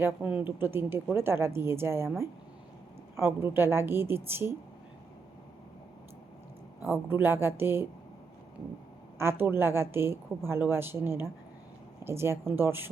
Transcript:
এরকম দুটো তিনটে করে তারা দিয়ে যায় আমায়। অগরুটা লাগিয়ে দিচ্ছি। অগরু লাগাতে, আতর লাগাতে খুব ভালোবাসেন এরা। এই যে এখন দর্শন।